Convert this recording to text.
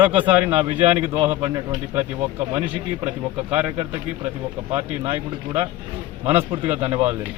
మరొకసారి నా విజయానికి దోహదపడినటువంటి ప్రతి ఒక్క మనిషికి, ప్రతి ఒక్క కార్యకర్తకి, ప్రతి ఒక్క పార్టీ నాయకుడికి కూడా మనస్ఫూర్తిగా ధన్యవాదాలు.